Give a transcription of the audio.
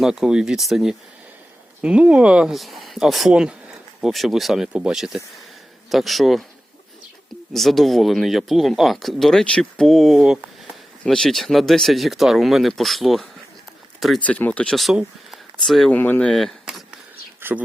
Однаковій відстані. Ну, а фон, в общем, ви самі побачите. Так що задоволений я плугом. А, до речі, значить, на 10 гектар у мене пішло 30 моточасов. Це у мене, щоб